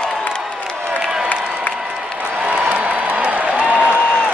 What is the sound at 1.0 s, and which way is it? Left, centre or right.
Crowd, centre.